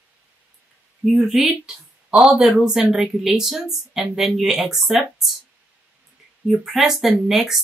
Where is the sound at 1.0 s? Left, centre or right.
Centre.